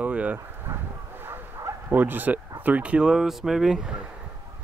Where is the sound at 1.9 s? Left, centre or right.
Right; by 3.9 s centre.